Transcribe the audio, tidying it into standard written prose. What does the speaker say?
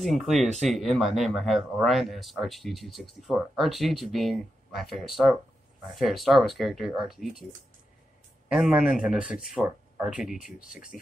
As you can clearly see, in my name I have Orion S R2-D2 64. R2-D2 being my favorite Star Wars character, R2-D2, and my Nintendo 64, R2-D2 64.